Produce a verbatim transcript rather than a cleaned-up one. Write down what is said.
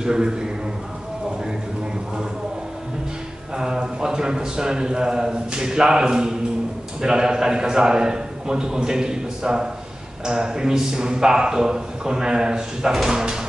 Everything, you know, what they need to do on the court. Uh, ottima impressione del, del club, di, della realtà di Casale, molto contento di questo uh, primissimo impatto con la società, con.